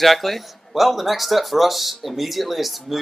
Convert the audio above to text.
Exactly? Well, the next step for us immediately is to move